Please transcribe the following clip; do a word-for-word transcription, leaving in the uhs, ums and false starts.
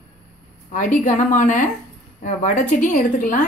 அடி கனமான வடைச்சட்டியும் எடுத்துக்கலாம்.